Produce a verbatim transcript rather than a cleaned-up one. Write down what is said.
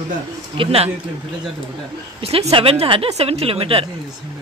Kitna? Bisle seven jahada, seven kilometer.